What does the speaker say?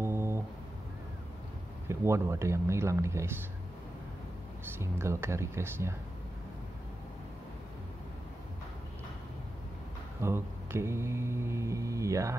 Waduh, ada yang hilang nih guys, single carry case-nya. Oke ya.